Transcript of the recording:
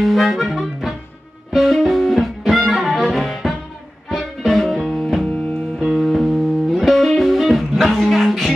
Nothing I can.